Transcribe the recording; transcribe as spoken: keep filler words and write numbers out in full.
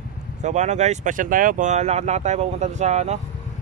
So paano guys, pasyal tayo, lakad-lakad tayo papunta doon sa ano,